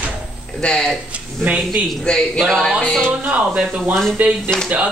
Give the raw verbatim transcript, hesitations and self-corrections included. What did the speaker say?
That Maybe. But I They- you know what I mean? also know that the one that they, the, the other.